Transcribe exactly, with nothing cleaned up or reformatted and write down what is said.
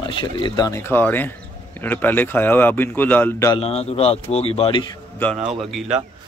माशाल्लाह ये दाने खा रहे हैं, इन्होंने पहले खाया हुआ, अब इनको डाल डालना ना तो रात को होगी बारिश, दाना होगा गीला।